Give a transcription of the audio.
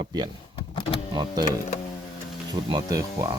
เปลี่ยน มอเตอร์ ชุดมอเตอร์ขวา